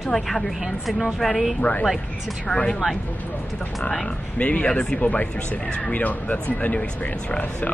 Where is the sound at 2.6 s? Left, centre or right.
Left.